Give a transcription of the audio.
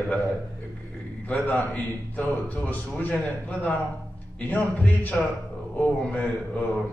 Gledam i to suđenje, gledam i on priča o ovome.